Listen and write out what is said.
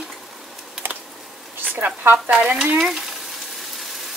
Just gonna pop that in there.